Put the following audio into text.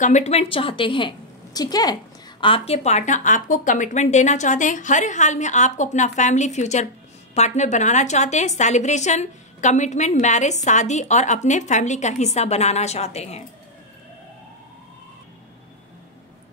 Commitment चाहते हैं, ठीक है। आपके पार्टनर आपको कमिटमेंट देना चाहते हैं, हर हाल में आपको अपना family future partner बनाना चाहते हैं, celebration, commitment, marriage, शादी और अपने फैमिली का हिस्सा बनाना चाहते हैं।